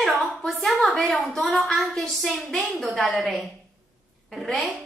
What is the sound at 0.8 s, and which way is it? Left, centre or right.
A woman's voice, centre.